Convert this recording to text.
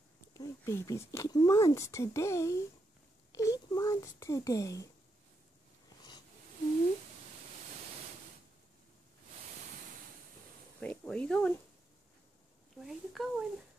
My baby's 8 months today. 8 months today. Hmm? Wait, where are you going? Where are you going?